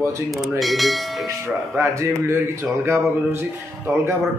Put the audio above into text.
Watching Anurag Edits Extra. ତ ଆଜି ଏ ଭିଡ଼ିଓରେ କିଛି ଅଲଗା ହେବାକୁ ଯାଉଛି। ତ ଅଲଗା ହେବାର।